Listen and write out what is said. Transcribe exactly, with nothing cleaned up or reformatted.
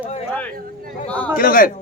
Kilo.